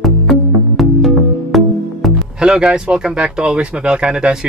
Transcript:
Hello guys! Welcome back to Always Mabel Canada's.